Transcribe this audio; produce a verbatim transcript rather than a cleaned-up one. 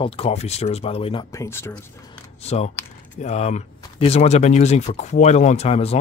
Called coffee stirrers, by the way, not paint stirrers. So um, these are ones I've been using for quite a long time. As long